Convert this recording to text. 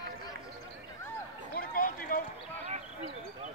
Voor de kant, Timo.